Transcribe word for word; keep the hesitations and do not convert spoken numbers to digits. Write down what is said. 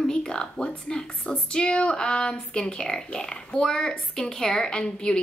Makeup, what's next? Let's do um, skincare, yeah. For skincare and beauty.